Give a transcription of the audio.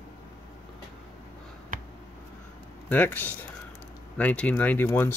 Next, 1991